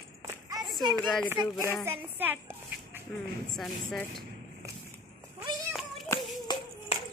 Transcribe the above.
सूरज डूब रहा है। सनसेट। सनसेट।